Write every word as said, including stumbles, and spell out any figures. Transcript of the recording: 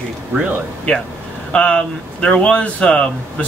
Really? Yeah. Um, there was um,